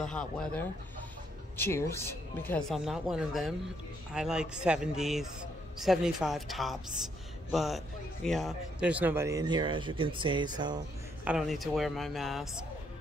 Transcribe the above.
The hot weather. Cheers, because I'm not one of them. I like 70s, 75 tops. But yeah, there's nobody in here, as you can see, so I don't need to wear my mask.